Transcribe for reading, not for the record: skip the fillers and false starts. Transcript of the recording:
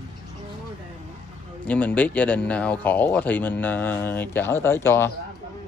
Nhưng mình biết gia đình nào khổ thì mình chở tới cho.